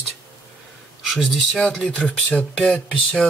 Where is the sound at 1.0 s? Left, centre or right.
Centre.